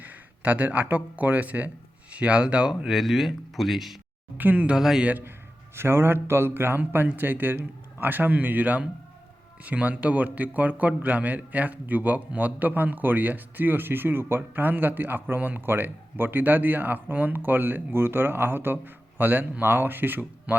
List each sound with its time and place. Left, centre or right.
0.0 s speech: right; by 3.9 s centre
4.4 s a man's voice: right
4.7 s speech: centre
5.0 s a man's voice: right
5.7 s a man's voice: right